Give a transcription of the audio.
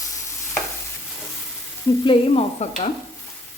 Flame ഓഫാക്കാം.